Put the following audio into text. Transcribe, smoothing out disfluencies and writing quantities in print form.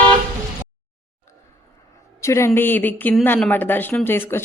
చూడండి, ఇది కింద అన్నమాట దర్శనం చేసుకో.